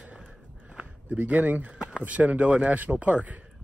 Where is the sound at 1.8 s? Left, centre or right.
Centre.